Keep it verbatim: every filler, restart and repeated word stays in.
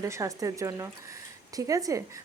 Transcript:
স্বাস্থ্যের জন্য, ঠিক আছে?